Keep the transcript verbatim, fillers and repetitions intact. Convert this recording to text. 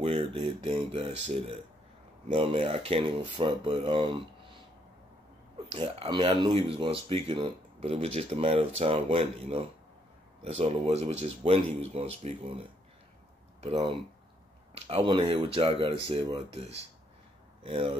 Weird to hear Dame Dash say that. No, man, I can't even front, but um, yeah, I mean, I knew he was gonna speak on it, but it was just a matter of time when, you know. That's all it was. It was just when he was gonna speak on it. But um, I wanna hear what y'all gotta say about this. And uh,